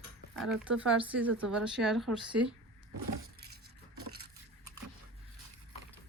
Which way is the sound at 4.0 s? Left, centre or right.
Right.